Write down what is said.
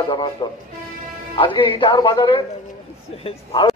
জনার্দন। আজকে ইটাহার বাজারে।